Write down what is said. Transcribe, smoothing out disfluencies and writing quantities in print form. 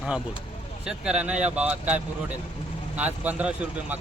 हां, बोल. शेतकऱ्यांना या भावात काय पुरवडेल? आज 1500 रुपये.